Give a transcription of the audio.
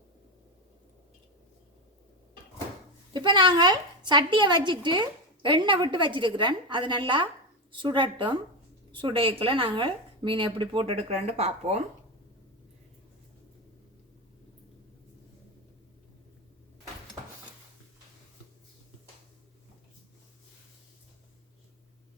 இப்போ நாங்கள் சட்டியை வச்சுட்டு எண்ணெய் விட்டு வச்சிருக்கிறேன். அது நல்லா சுடட்டும். சுடையக்குள்ள நாங்கள் மீனை எப்படி போட்டு எடுக்கிறோன்னு பார்ப்போம்.